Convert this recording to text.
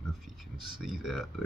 If you can see that.